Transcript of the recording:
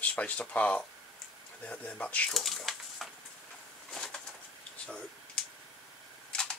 Spaced apart, they're much stronger. So.